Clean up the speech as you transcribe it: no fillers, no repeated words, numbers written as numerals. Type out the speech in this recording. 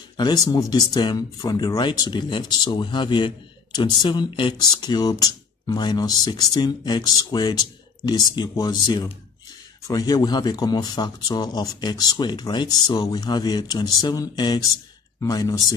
Now let's move this term from the right to the left. So we have here 27x cubed minus 16x squared, this equals 0. From here we have a common factor of x squared, right? So we have here 27x minus